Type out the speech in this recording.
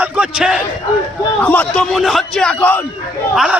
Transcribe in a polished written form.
করছে। আমার তো মনে হচ্ছে এখন।